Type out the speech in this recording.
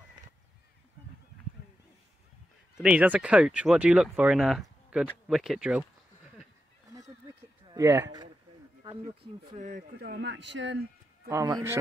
Denise, as a coach, what do you look for in a good wicket drill? In a good wicket drill? Yeah. I'm looking for good arm action. Arm action.